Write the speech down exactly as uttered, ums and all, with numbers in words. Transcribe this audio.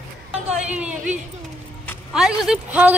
तो आई नहीं अभी। आई उस दिन।